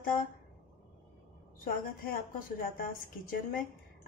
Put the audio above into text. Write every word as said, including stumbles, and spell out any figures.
स्वागत है आपका सुजाता's किचन में।